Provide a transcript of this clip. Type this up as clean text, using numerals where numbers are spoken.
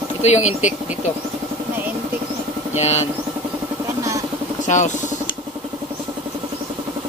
Ito yung intake dito. Na intake. Yan. Kana. Exhaust.